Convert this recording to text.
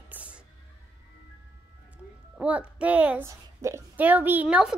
What this? There'll be no.